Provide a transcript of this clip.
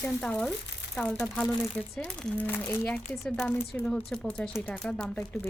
টাওয়ালটা ভালো লেগেছে। এই এক পিসের দামই ছিল হচ্ছে ৮৫ টাকা, দামটা একটু।